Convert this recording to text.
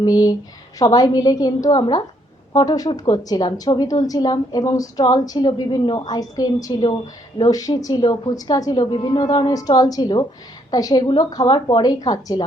মেয়ে সবাই মিলে কিন্তু আমরা ফটোশ্যুট করছিলাম, ছবি তুলছিলাম এবং স্টল ছিল বিভিন্ন, আইসক্রিম ছিল, লস্যি ছিল, ফুচকা ছিল, বিভিন্ন ধরনের স্টল ছিল। তা সেগুলো খাওয়ার পরেই খাচ্ছিলাম।